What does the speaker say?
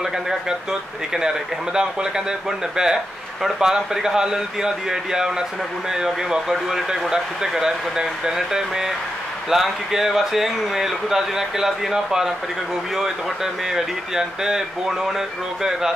කොළ කැඳ එකක් ගත්තොත්, ඒ කියන්නේ අර හැමදාම කොළ කැඳ බොන්න බෑ. ඒකට පාරම්පරික හාල් වල තියෙනවා දියවැඩියාව නසන ගුණ, ඒ වගේම වකුගඩු වලට ගොඩක් හිත කරයි. මොකද දැනට මේ ලාංකිකය වශයෙන් මේ ලොකු තර්ජනයක් වෙලා තියෙනවා පාරම්පරික ගොවියෝ. එතකොට මේ වැඩිහිටියන්ට බෝ නොවන රෝග.